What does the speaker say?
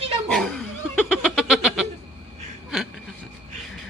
Ina mo!